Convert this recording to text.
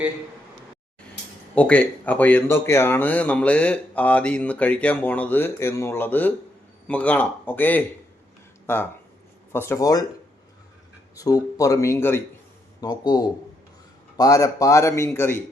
Okay, അപ്പോൾ എന്തൊക്കെയാണ് നമ്മൾ ആദ്യം ഇന്ന് കഴിക്കാൻ പോണത് എന്നുള്ളത് നമുക്ക് കാണാം. Okay, first of all super മീൻകറി നോക്കൂ, പാര പാര മീൻകറി.